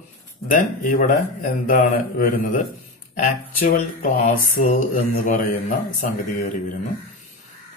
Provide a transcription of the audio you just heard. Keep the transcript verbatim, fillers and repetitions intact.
Then ഇവിടെ എന്താണ് വരുന്നത്? ആക്ച്വൽ ക്ലാസ് എന്ന് പറയുന്ന സംഗതി കയറി വരുന്നു.